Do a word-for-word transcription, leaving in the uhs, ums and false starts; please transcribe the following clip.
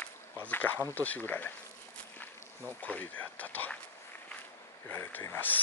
わずか半年ぐらいの恋であったと言われています。